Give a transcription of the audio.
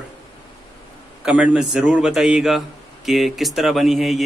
Comment में ज़रूर बताइएगा कि किस तरह बनी है ये।